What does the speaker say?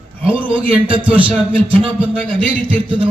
ಅವ್ರು ಹೋಗಿ 8-10 ವರ್ಷ ಆದ್ಮೇಲೆ ಪುನಃ ಬಂದಾಗ ಅದೇ ರೀತಿ ಇರ್ತದೆ.